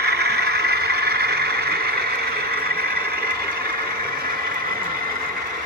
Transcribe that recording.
(no speech)